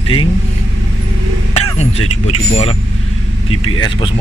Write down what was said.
Saya cuba-cubalah TPS apa semua.